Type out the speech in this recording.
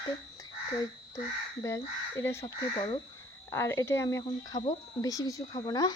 তো এই তো বেল, এটা সবথেকে বড়। আর এটাই আমি এখন খাবো, বেশি কিছু খাবো না।